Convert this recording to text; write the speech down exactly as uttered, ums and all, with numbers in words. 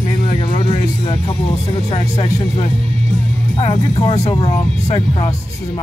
Mainly like a road race with a couple of single track sections, but I don't know, good course overall. Cyclocross, this is